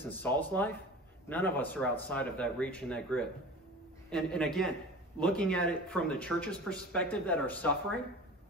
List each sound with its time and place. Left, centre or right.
0.1 s speech: centre